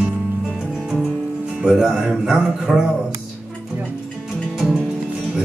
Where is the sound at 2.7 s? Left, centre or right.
Centre.